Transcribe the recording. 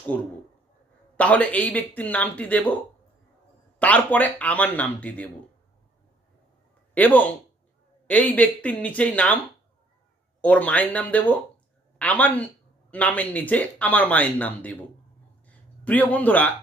করব। তাহলে এই ব্যক্তির নামটি দেব, তারপরে আমার নামটি দেব এবং এই ব্যক্তির নিচেই নাম, ওর মায়ের নাম দেব, আমার নামের নিচে আমার মায়ের নাম দেব। প্রিয় বন্ধুরা,